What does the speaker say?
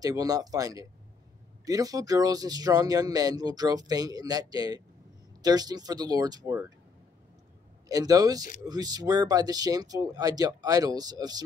They will not find it. Beautiful girls and strong young men will grow faint in that day, thirsting for the Lord's word. And those who swear by the shameful idols of